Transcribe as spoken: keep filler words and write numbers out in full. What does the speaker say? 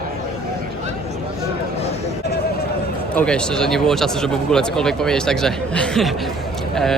Okej, szczerze nie było czasu, żeby w ogóle cokolwiek powiedzieć, także.